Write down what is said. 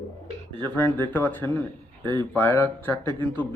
এই যে ফ্রেন্ড দেখতে পাচ্ছেন, এই পায়রা চারটে কিন্তু।